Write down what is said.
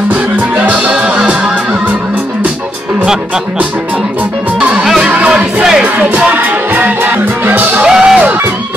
I don't even know what to say. It's so funky. Woo!